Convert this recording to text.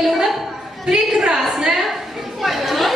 Люда. Прекрасная.